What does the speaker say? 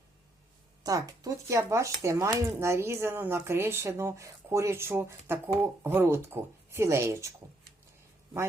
Так, тут я, бачите, маю нарізану, накришену курячу таку грудку, філеєчку. Маю.